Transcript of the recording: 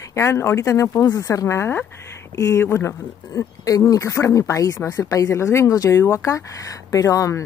Ya ahorita no podemos hacer nada. Y bueno, ni que fuera mi país, no es el país de los gringos, yo vivo acá, pero.